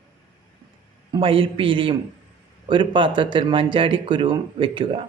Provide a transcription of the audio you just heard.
മയിൽപ്പീലിയും ഒരു പാത്രത്തിൽ മഞ്ചാടിക്കുരുവും വയ്ക്കുക.